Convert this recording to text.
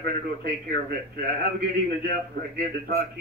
Better go take care of it. Have a good evening, Jeff. Good to talk to you.